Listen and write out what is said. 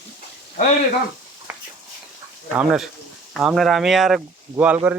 আপনার আমি আর গোয়াল ঘরের।